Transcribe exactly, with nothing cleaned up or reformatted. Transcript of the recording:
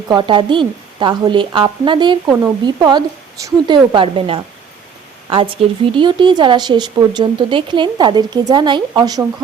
কটা দিন, তাহলে আপনাদের কোনো বিপদ ছুঁতেও পারবে না। আজকের ভিডিওটি যারা শেষ পর্যন্ত দেখলেন তাদেরকে জানাই অসংখ্য।